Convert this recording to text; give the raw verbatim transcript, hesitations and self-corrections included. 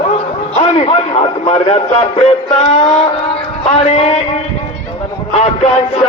आणि हाक मारण्याचा प्रयत्न आणि आकांक्षा.